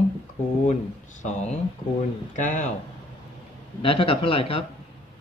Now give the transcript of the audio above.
คูณ2คูณ9ได้เท่ากับเท่าไหร่ครับ?